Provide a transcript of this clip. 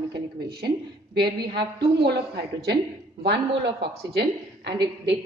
Chemical equation where we have 2 mole of hydrogen, 1 mole of oxygen, and they